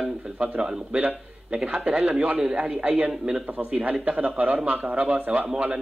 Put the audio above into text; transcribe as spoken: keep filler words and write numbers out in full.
في الفترة المقبلة، لكن حتى الآن لم يعلن الأهلي أيا من التفاصيل. هل اتخذ قرار مع كهربا سواء معلن؟